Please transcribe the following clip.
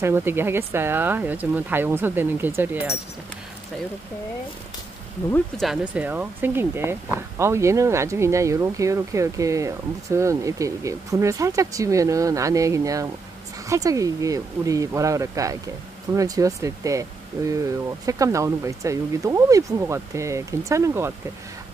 잘못되게 하겠어요. 요즘은 다 용서되는 계절이에요, 진짜. 자, 요렇게 너무 예쁘지 않으세요? 생긴 게. 얘는 아주 그냥 요렇게 요렇게 이렇게 무슨 이렇게 분을 살짝 지으면은 안에 그냥 살짝 이게 우리 뭐라 그럴까, 이렇게 분을 지었을 때 요 색감 나오는 거 있죠? 여기 너무 예쁜 것 같아. 괜찮은 것 같아.